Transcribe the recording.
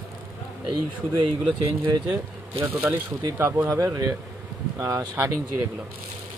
এই শুধু এইগুলো চেঞ্জ হয়েছে। এটা টোটালি সুতির কাপড় হবে, 60 ইঞ্চির এগুলো।